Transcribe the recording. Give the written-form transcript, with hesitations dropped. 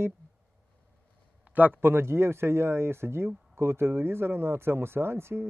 Так понадіявся я і сидів коло телевізора на цьому сеансі.